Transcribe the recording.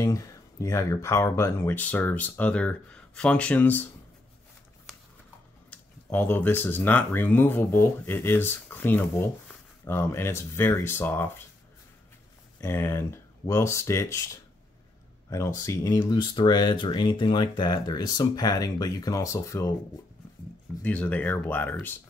You have your power button, which serves other functions. Although this is not removable, it is cleanable, and it's very soft and well stitched. I don't see any loose threads or anything like that. There is some padding, but you can also feel these are the air bladders.